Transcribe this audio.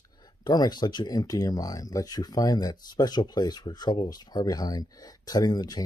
Dormex lets you empty your mind, lets you find that special place where trouble is far behind, cutting the chain.